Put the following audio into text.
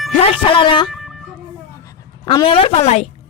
হ্যাঁ শালারা, আমি আবার পালাই।